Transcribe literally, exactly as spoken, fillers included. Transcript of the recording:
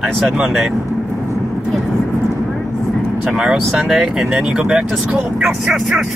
I said Monday. Tomorrow's Sunday, and then you go back to school. Yes, yes, yes,